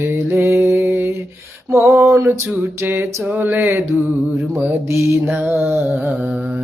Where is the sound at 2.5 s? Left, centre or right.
Right.